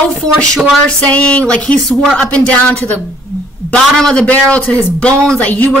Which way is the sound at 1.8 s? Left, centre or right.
Centre.